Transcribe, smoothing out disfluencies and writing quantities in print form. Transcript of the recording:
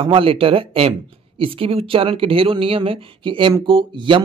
Letter है M. इसके भी उच्चारण के ढेरों नियम है कि एम को यम।